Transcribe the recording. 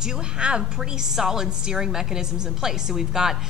Do have pretty solid steering mechanisms in place. So we've got